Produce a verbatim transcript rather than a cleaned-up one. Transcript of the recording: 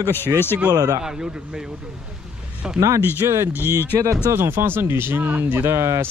这个学习过了的。啊，有准备，有准备。那你觉得你觉得这种方式旅行，你的？